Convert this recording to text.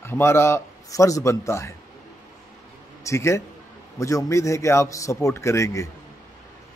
हमारा फ़र्ज़ बनता है। ठीक है, मुझे उम्मीद है कि आप सपोर्ट करेंगे।